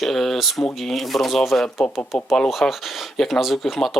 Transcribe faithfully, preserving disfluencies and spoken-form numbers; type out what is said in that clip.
Smugi brązowe po, po, po paluchach, jak na zwykłych matowych.